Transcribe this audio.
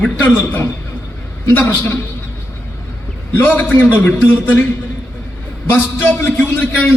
വിട്ടു നിർത്തണം. എന്താ പ്രശ്നം? ലോകത്തെങ്ങുണ്ടോ വിട്ടു നിർത്തല്? ബസ് സ്റ്റോപ്പിൽ ക്യൂ നിൽക്കാൻ.